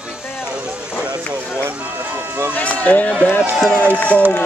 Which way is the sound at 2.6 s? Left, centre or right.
Left.